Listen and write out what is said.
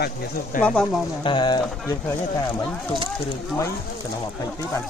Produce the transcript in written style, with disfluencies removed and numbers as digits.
បាទជំរាបសួរ បាទបាទបាទ យើងឃើញថាមិញទូកគ្រឿងថ្មីចំណុះ22បាន។